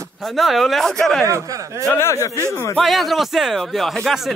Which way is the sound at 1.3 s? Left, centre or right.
Right.